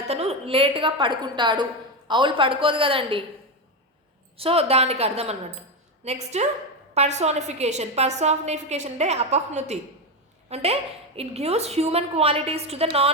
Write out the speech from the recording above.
అతను లేటుగా పడుకుంటాడు. అవులు పడుకోదు కదండి, సో దానికి అర్థం అన్నట్టు. Next personification. Personification అంటే అపహ్నుతి, అంటే it gives human qualities to the non